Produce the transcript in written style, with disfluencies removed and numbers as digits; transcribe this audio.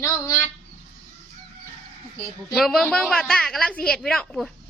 น้องงัด เบิ่งเบิ่งเบิ่งบ่าวต้ากำลังสิเฮ็ดพี่น้องพู้น